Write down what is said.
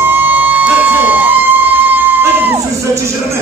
Grazie. Ma chi fussi Cicirone?